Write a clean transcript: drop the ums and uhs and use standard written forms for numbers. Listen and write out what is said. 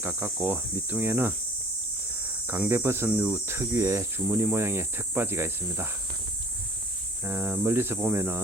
가깝고 밑둥에는 광대버섯류 특유의 주머니 모양의 턱받이가 있습니다. 멀리서 보면은